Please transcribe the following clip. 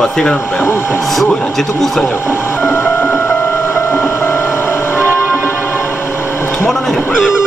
は正解なのかよ。すごいな、ジェットコースターじゃん。止まらないね、これね。